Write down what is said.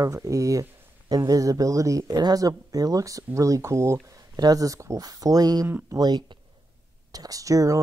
A invisibility. It looks really cool. It has this cool flame like texture.